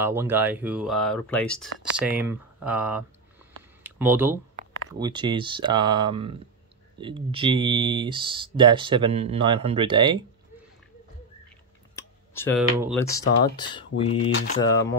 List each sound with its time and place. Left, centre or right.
0.0 s speech: centre
11.9 s a sound: centre
13.1 s speech: centre
14.3 s mantra: left
14.6 s speech: centre